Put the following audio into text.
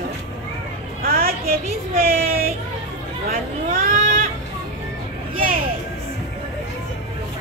Okay, this way. One more. Yes.